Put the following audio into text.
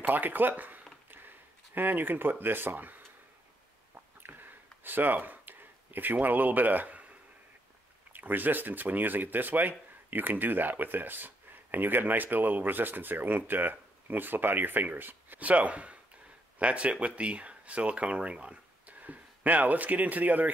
Pocket clip, and you can put this on. So, if you want a little bit of resistance when using it this way, you can do that with this. And you'll get a nice bit of little resistance there. It won't slip out of your fingers. So, that's it with the silicone ring on. Now, let's get into the other